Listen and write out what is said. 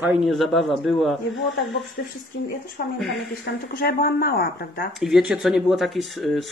Fajnie, zabawa była. Nie było tak, bo przede wszystkim, ja też pamiętam jakieś tam, tylko że ja byłam mała, prawda? I wiecie co, nie było takiej